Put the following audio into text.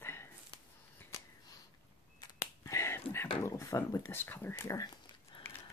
I'm gonna have a little fun with this color here.